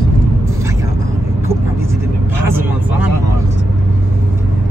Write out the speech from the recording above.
Feierabend. Guck mal, wie sie den Parmesan macht.